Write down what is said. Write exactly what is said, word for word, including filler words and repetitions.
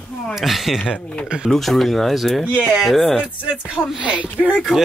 Yeah. Looks really nice here. Yeah, Yeah. It's, it's compact, very compact.